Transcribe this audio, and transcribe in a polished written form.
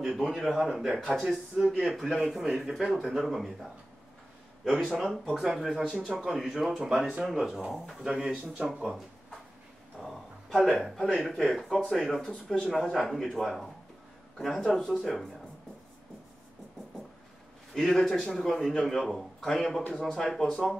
이제 논의를 하는데 같이 쓰기에 분량이 크면 이렇게 빼도 된다는 겁니다. 여기서는 법상 조례상 신청권 위주로 좀 많이 쓰는 거죠. 부작위의 신청권, 판례 이렇게 꺽쇠 이런 특수 표시는 하지 않는 게 좋아요. 그냥 한자로 쓰세요. 그냥. 이주대책 신청권 인정 여부, 강행법규성, 사회법성,